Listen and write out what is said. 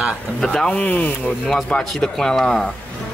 Dá umas batidas com ela.